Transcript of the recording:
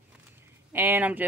And I'm just